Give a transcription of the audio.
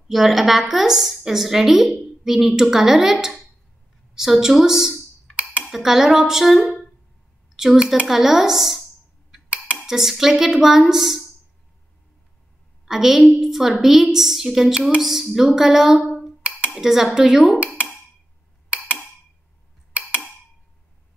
Your abacus is ready. We need to color it. So choose the color option, choose the colors, just click it once. Again, for beads, you can choose blue color. It is up to you.